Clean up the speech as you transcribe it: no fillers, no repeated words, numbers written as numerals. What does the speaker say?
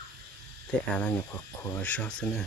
Tej av no nyuam qhuav qhuav zog xwb na.